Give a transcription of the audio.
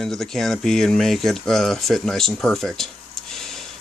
Into the canopy and make it fit nice and perfect.